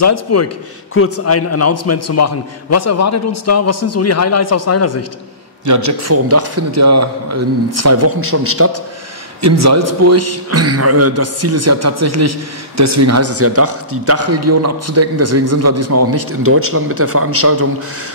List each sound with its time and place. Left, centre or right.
0.0 s a man's voice: left
5.7 s a man's voice: right